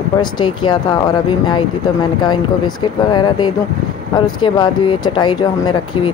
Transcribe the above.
ऊपर स्टे किया था और अभी मैं आई थी तो मैंने कहा इनको बिस्किट वगैरह दे दूँ। और उसके बाद ये चटाई जो हमने रखी हुई।